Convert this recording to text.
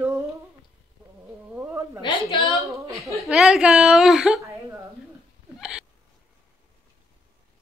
Welcome. Welcome.